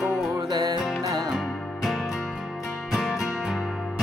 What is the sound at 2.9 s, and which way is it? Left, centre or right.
Music, centre.